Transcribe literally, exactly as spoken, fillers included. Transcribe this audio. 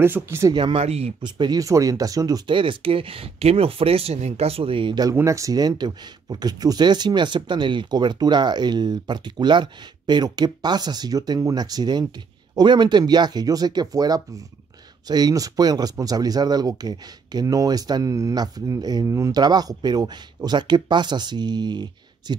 Eso quise llamar y pues pedir su orientación de ustedes. ¿Qué, qué me ofrecen en caso de, de algún accidente? Porque ustedes sí me aceptan el cobertura, el particular, pero ¿qué pasa si yo tengo un accidente? Obviamente en viaje, yo sé que fuera, pues, o sea, ahí no se pueden responsabilizar de algo que, que no está en, en un trabajo, pero, o sea, ¿qué pasa si, si